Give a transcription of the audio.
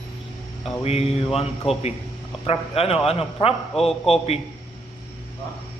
We want coffee. Prop, ano, prop o coffee?